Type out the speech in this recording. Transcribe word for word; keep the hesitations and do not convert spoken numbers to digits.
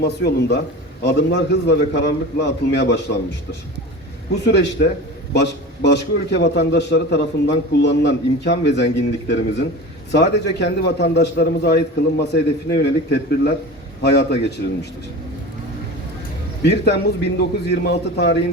Yolunda adımlar hızla ve kararlılıkla atılmaya başlanmıştır. Bu süreçte baş, başka ülke vatandaşları tarafından kullanılan imkan ve zenginliklerimizin sadece kendi vatandaşlarımıza ait kılınması hedefine yönelik tedbirler hayata geçirilmiştir. bir Temmuz bin dokuz yüz yirmi altı tarihinde